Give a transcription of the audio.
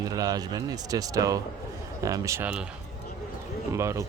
আসবেন। স্টেজটাও বিশাল বড়।